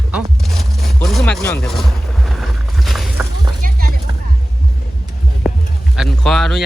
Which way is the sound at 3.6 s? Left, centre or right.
Right.